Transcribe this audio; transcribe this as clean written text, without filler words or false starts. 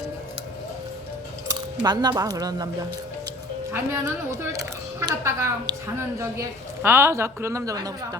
맞나 봐, 그런 남자. 자면은 옷을 다 갖다가 자는 저기. 아, 나 그런 남자 만나고 싶다.